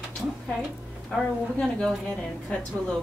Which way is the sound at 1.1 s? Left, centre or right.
Centre.